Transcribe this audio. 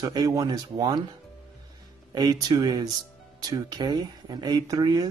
So A1 is 1, A2 is 2k, and A3